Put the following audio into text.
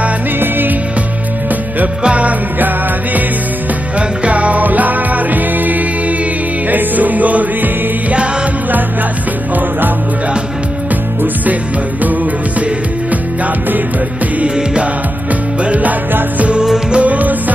Berani depan gadis engkau lari. Hei sungguh riang lagak si orang muda, usik mengusik kami bertiga, berlagak sungguh.